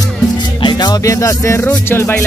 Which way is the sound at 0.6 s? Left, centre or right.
Left.